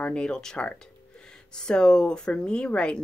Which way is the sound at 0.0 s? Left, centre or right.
Centre.